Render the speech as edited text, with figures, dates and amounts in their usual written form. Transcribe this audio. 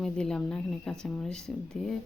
আমি দিলাম না, এখানে কাঁচামরিচ দিয়ে।